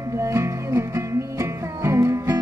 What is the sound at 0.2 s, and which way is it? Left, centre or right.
Music, right.